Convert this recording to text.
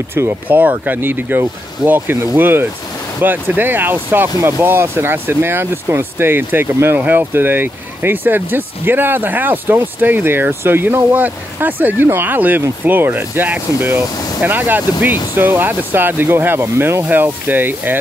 To a park. I need to go walk in the woods. But today I was talking to my boss and I said, man, I'm just going to stay and take a mental health today. And he said, just get out of the house. Don't stay there. So you know what? I said, you know, I live in Florida, Jacksonville, and I got the beach. So I decided to go have a mental health day at